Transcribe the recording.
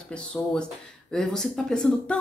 Pessoas, você está pensando tanto.